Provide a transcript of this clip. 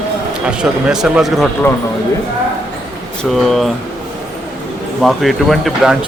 అశోక్ మేసర్రాజు గారి హోటల్లో ఉన్నాం ఇది. సో మాకు ఎటువంటి బ్రాంచ్.